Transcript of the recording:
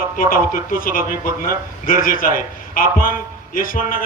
तोटा होतो तो सुद्धा तुम्ही बघणं गरजेचं आहे. आपण यशवंतनगर.